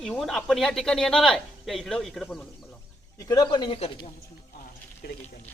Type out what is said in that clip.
येऊन आपण ह्या ठिकाणी येणार आहे. या इकडं इकडं पण हे करायचं, इकडे घे.